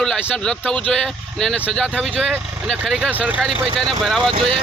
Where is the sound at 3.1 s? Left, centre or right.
Right.